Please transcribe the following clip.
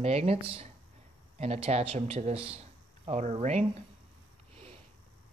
Magnets and attach them to this outer ring.